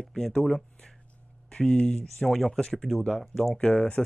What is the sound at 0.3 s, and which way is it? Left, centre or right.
Speech, centre.